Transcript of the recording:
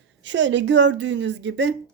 Şöyle gördüğünüz gibi.